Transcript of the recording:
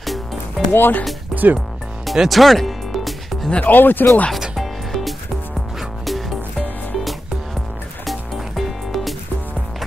1, 2, and then turn it. And then all the way to the left.